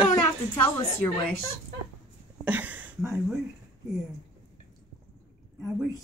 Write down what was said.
Don't have to tell us your wish. My wish here. I wish.